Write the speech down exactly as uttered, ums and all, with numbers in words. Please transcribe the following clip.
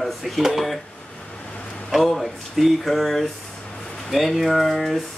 Here, oh my stickers, manuals.